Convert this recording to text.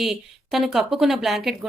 తను కప్పుకున్న బ్లాంకెట్.